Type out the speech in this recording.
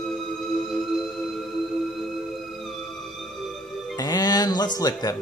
And let's lick that